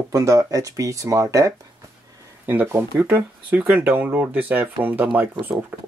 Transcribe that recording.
Open the HP Smart app in the computer. So you can download this app from the Microsoft.